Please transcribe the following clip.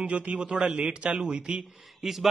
जो थी वो थोड़ा लेट चालू हुई थी। इस बार।